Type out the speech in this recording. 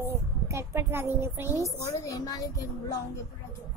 Cut பண்ணுறாதீங்க friends. சொல்றது என்னாலே கேட்க முடியல, அவங்க எப்படி.